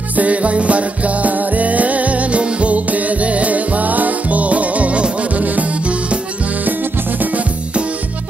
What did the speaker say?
Se va a embarcar en un buque de vapor.